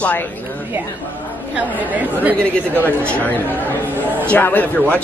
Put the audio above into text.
Like. Yeah. When are we going to get to go back to China? China, if you're watching.